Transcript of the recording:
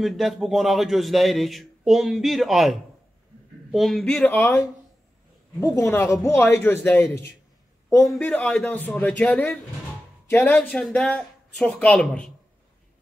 Müddət bu qonağı gözləyirik. 11 ay. 11 ay bu qonağı, bu ayı gözləyirik. 11 aydan sonra gəlir, gələrkən də çox qalmır.